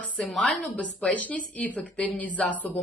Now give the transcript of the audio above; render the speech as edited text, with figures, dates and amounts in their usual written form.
Максимальну безпечність і ефективність засобу.